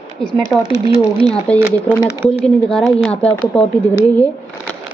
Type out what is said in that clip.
इसमें टोटी दी होगी यहाँ पे, ये देख रहे हो, मैं खोल के नहीं दिखा रहा, यहाँ पे आपको टोटी दिख रही है ये।